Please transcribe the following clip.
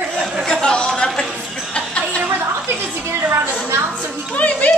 Hey, Amber, the object is to get it around his mouth so he can.